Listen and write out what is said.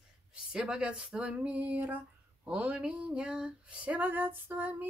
Все богатства мира у меня, все богатства мира.